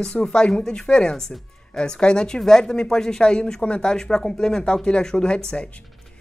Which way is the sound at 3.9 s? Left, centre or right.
Centre.